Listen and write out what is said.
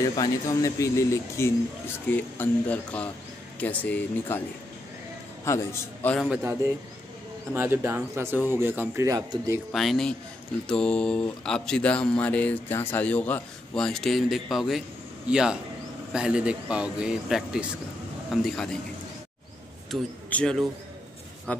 पानी तो हमने पी ली, लेकिन इसके अंदर का कैसे निकाले। हाँ गाइस, और हम बता दें हमारा जो डांस क्लास है वो हो गया कंप्लीट, आप तो देख पाए नहीं, तो आप सीधा हमारे जहाँ शादी होगा वहाँ स्टेज में देख पाओगे या पहले देख पाओगे प्रैक्टिस का, हम दिखा देंगे। तो चलो। अब।